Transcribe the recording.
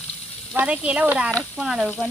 வதக்கையில் ஒரு அரை ஸ்பூன் அளவுக்கு வந்து.